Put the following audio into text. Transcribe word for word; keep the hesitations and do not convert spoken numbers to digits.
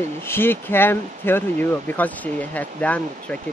She can tell to you because she has done trekking.